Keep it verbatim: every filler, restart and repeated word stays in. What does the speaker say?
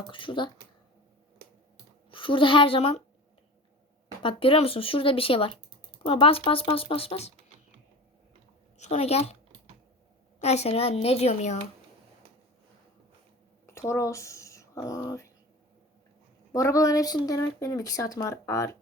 Bak şurada. Şurada her zaman, bak görüyor musun? Şurada bir şey var. Buna bas bas bas bas bas. Sonra gel. Neyse, ben ne diyorum ya. Toros falan. Bu arabaların hepsini denemek benim iki saatim ar, ar.